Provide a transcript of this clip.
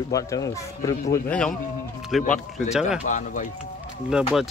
បត់អញ្ចឹងព្រឺព្រួចមែនខ្ញុំឬបត់អញ្ចឹង បានអ្វី លើបត់។